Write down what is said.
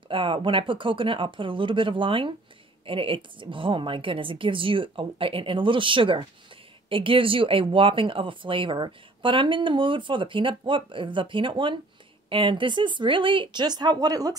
When I put coconut, I'll put a little bit of lime, and it's, oh my goodness, it gives you, and a little sugar. It gives you a whopping of a flavor. But I'm in the mood for the peanut one, and this is really just what it looks